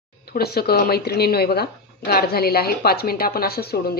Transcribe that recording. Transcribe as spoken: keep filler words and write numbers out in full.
थोडंसं क मैत्रिणींनो, हे बघा, गार झालेलं आहे. पाच मिनटं आपण असंच सोडून.